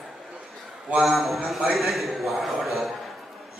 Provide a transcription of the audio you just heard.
Qua một tháng mấy thấy hiệu quả rõ rệt.